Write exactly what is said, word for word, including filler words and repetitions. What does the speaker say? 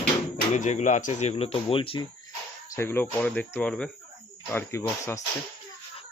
এমনি যেগুলো আছে, যেগুলো তো বলছি, সেগুলো পরে দেখতে পারবে আর কি বক্স আসছে।